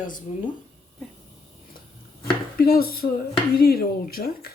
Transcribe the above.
Bunu. Biraz iri iri olacak.